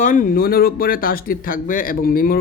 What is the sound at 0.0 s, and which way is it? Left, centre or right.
Speech, left.